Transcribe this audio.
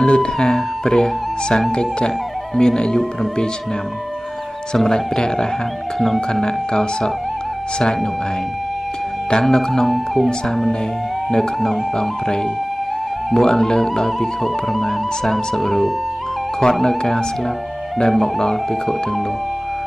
ឮថាព្រះសង្កិច្ចៈមានអាយុ7ឆ្នាំ សម្រេចព្រះអរហន្តក្នុងខណៈកោសក់ស្រេចនោះឯង តាំងនៅក្នុងភូមិសាមណេរនៅក្នុងដងព្រៃមួយអន្លើកដោយភិក្ខុប្រមាណ30រូប ខាត់នៅការស្លាប់ដែលមកដល់ភិក្ខុទាំងនោះ។